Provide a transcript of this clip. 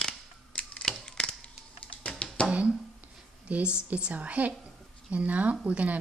And this is our head. And now we're gonna